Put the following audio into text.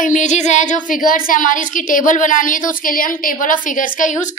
Images है, जो figures है हमारी, उसकी टेबल बनानी है तो उसके लिए हम table of figures का यूज।